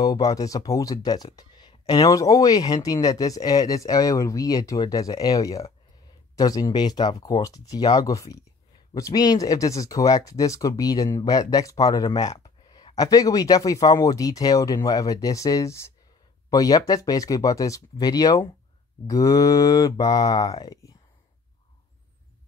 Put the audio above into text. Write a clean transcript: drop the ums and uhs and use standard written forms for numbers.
About the supposed desert. And it was already hinting that this area would lead to a desert area, judging based off, of course, the geography. Which means, if this is correct, this could be the next part of the map. I think it'll be definitely far more detailed than whatever this is. But yep, that's basically about this video. Goodbye.